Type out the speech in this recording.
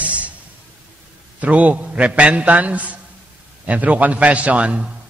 Through repentance and through confession.